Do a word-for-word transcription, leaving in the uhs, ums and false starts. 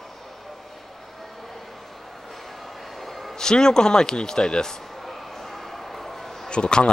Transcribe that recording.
新横浜駅に行きたいです。ちょっと考え。